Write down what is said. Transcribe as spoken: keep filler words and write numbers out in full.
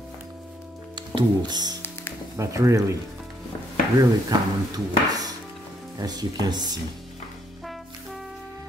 Tools, but really, really common tools, as you can see.